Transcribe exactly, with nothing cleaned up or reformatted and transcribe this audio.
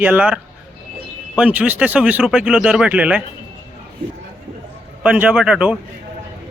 L R पंचवीस ते सव्वीस रुपये किलो दर भेटलेला आहे. पंजाब बटाटो.